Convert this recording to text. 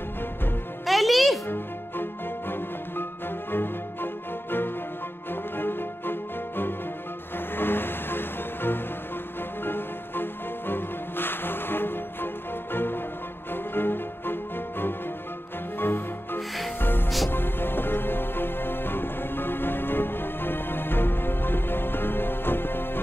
Elif!